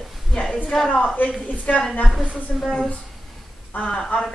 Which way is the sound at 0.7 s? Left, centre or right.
Centre.